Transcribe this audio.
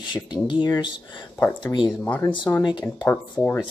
Shifting Gears, Part 3 is Modern Sonic, and Part 4 is